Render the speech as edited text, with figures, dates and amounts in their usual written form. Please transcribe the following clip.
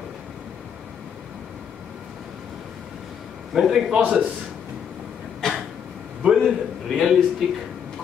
Mentoring process. Build realistic